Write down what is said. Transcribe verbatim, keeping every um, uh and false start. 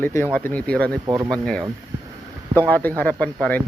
Ito yung ating tinitira ni Foreman ngayon. Itong ating harapan pa rin.